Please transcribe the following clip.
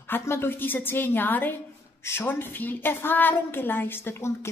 Hat man durch diese 10 Jahre schon viel Erfahrung geleistet und